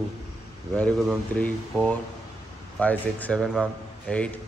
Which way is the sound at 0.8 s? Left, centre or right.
Centre.